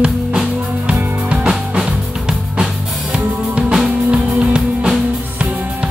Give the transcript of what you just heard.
(no speech)